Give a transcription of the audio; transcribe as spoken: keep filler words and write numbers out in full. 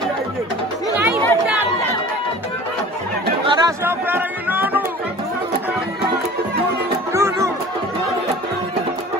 Ñun ay jaam. Attention, père a ngi noonu. Dudu.